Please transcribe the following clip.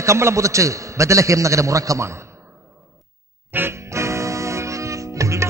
കമ്പളം പുതച്ച് ബെത്ലഹേം നഗരം ഉറക്കമാണ്.